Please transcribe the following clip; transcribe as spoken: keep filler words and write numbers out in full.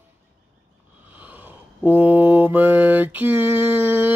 ומקים.